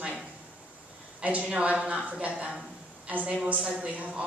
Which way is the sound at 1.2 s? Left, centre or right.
Right.